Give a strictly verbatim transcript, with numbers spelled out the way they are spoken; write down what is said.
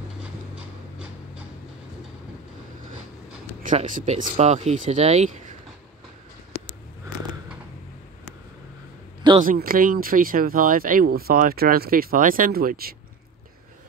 Track's a bit sparky today. Nice and clean, three seven five, eight one five to Ramsgate via Sandwich.